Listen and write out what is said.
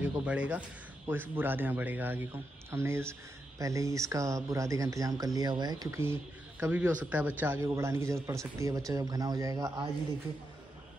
को बढ़ेगा वो इस बुरादे में बढ़ेगा आगे को। हमने इस पहले ही इसका बुरादे का इंतज़ाम कर लिया हुआ है, क्योंकि कभी भी हो सकता है बच्चा आगे को बढ़ाने की ज़रूरत पड़ सकती है। बच्चा जब घना हो जाएगा। आज ही देखिए।